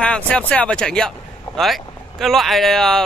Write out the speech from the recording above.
Hàng xem xe và trải nghiệm. Đấy, cái loại này.